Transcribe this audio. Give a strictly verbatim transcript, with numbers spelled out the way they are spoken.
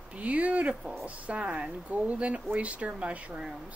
Beautiful sun, golden oyster mushrooms.